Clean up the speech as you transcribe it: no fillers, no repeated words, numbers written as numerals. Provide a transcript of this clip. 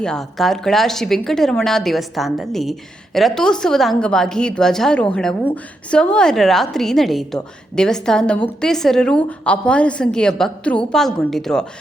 ಕಾರ್ಕಳ ಶ್ರೀ ವೆಂಕಟರಮಣ ದೇವಸ್ಥಾನದಲ್ಲಿ ರಥೋತ್ಸವದ ಅಂಗವಾಗಿ ಧ್ವಜಾರೋಹಣವು ಸೋಮವಾರ ರಾತ್ರಿ ನಡೆಯಿತು. ದೇವಸ್ಥಾನದ ಮುಕ್ತೇಸರರು, ಅಪಾರ ಸಂಖ್ಯೆಯ ಭಕ್ತರು ಪಾಲ್ಗೊಂಡಿದ್ದರು.